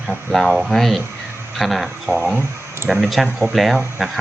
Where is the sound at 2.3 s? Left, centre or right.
Right.